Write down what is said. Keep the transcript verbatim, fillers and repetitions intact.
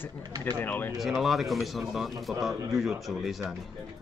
Mikä siinä oli? Siinä on laatikko, missä on no, tota, jujutsu lisää, niin.